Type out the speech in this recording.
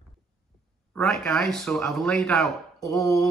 Right guys, so I've laid out all